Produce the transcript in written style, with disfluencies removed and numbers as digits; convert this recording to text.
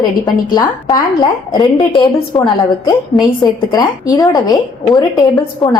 Ready பண்ணிக்கலாம். பேன்ல 2 table spoon அளவுக்கு நெய் சேர்த்துக்கிறேன். இதோடவே 1 டேபிள் ஸ்பூன்